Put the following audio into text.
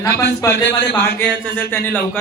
त्यांना पण स्पर्धेमध्ये भाग घ्यायचा असेल त्यांनी लवकर.